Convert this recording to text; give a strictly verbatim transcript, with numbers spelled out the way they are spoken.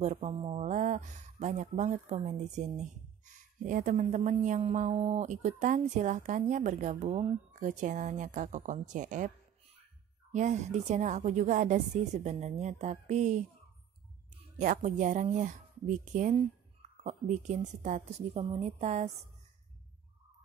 Pemula, banyak banget komen di sini. Ya teman-teman yang mau ikutan silahkan ya bergabung ke channelnya Kak Kokom C F. Ya di channel aku juga ada sih sebenarnya, tapi ya aku jarang ya bikin kok bikin status di komunitas.